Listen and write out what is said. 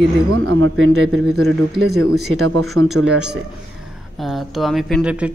দেখুন আমার পেন ড্রাইভের ভিতরে ঢুকলে যে ওই set up option চলে আসছে। তো আমি পেন ড্রাইভটা।